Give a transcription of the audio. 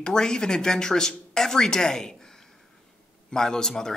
Brave and adventurous every day. Milo's mother